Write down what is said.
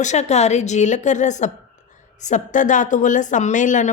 దోషకారి జీలకర్ర సప్తధాతువుల సమ్మేళనం.